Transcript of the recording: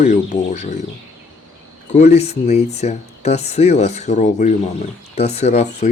Божою. Колісниця та сила з херувимами та серафимами.